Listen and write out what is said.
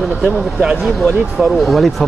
اتهموا بالتعذيب وليد فاروق. وليد.